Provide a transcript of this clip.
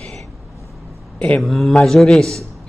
Mayores.